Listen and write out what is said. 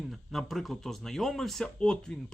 Наприклад, ознайомився, от він.